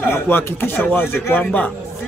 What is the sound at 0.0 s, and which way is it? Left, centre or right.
A man's voice, left.